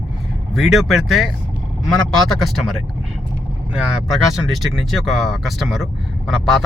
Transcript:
Video పెడితే మన పాత కస్టమరే, ప్రకాశం డిస్టిక్ నుంచి ఒక కస్టమరు, మన పాత.